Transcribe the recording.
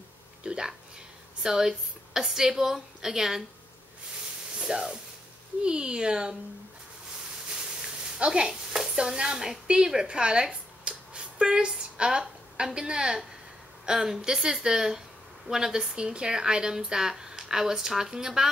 Do that. So it's a staple again. So, yeah. Okay, so now my favorite products. First up, I'm gonna, this is the one of the skincare items that I was talking about.